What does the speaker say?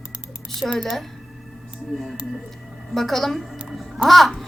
Şöyle. Bakalım. Aha.